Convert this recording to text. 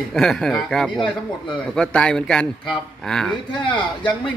ครับ อันนี้ได้ทั้งหมดเลย ก็ตายเหมือนกัน ครับหรือถ้ายังไม่